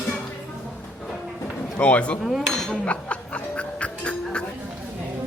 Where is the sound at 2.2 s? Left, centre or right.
Centre.